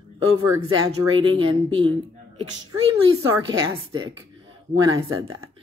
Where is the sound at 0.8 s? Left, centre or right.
Centre.